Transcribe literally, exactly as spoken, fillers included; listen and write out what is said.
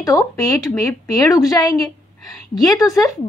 तो पेट में पेड़ उग जाएंगे। ये तो सिर्फ।